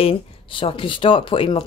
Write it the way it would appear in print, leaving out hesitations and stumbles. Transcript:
In so I can start putting my